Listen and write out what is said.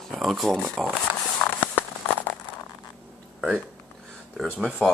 My uncle and my aunt. Right? There's my father.